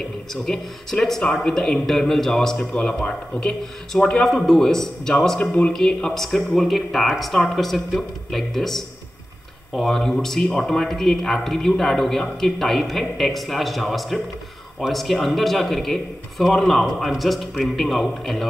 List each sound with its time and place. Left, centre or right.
0.5 s a man's voice: centre
5.4 s speech: centre
5.7 s speech: centre